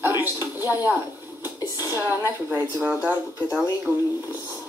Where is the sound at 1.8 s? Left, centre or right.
Right.